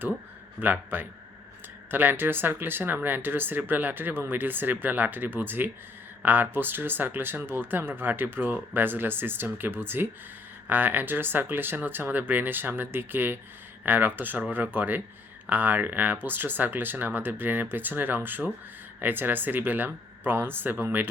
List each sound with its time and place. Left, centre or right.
0.6 s speech: right